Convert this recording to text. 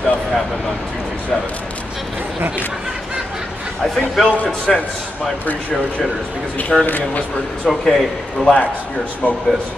Stuff happened on 227. I think Bill could sense my pre-show jitters because he turned to me and whispered, "It's okay, relax, here, smoke this."